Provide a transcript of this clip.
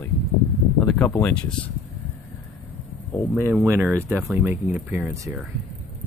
Another couple inches. Old Man Winter is definitely making an appearance here.